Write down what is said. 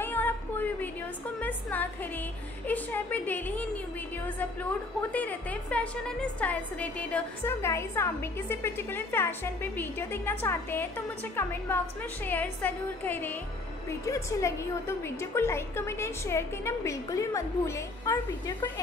और आप कोई भी वीडियोस को मिस ना करें। इस चैनल पे डेली ही new videos upload होते रहते हैं fashion and style से related. So guys, आप भी किसी पर्टिकुलर फैशन पे वीडियो देखना चाहते हैं तो मुझे कमेंट बॉक्स में शेयर ज़रूर करें। वीडियो अच्छी लगी हो तो वीडियो को like, comment and share करना बिल्कुल भी मत भूलें और वीडियो को।